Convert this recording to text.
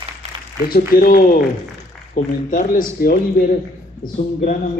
De hecho, quiero comentarles que Oliver es un gran amigo.